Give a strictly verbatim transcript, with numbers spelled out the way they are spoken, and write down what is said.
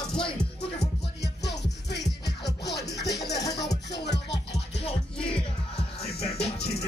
Play, looking for plenty of throats, bathing in the blood, taking the head off and showing them off like, whoa, yeah. Sit back watching.